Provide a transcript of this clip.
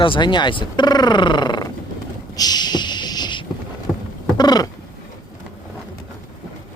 Разгоняйся.